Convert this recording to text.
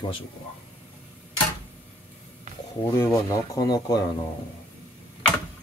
きましょうか。これはなかなかやな。